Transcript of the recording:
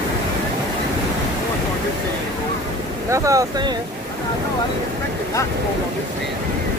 That's all I was saying. I know, I didn't expect it not to roll on this sand.